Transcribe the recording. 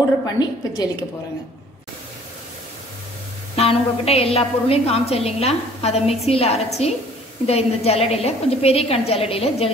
Powder பண்ணி இப்போ ஜெலிக்க போகிறேங்க. நான் உங்ககிட்ட எல்லா பொருளையும் காமிச்சேன் இல்லைங்களா, அதை மிக்சியில் அரைச்சி இந்த ஜல்லடையில் கொஞ்சம் பெரிய கண் ஜல்லடையில்.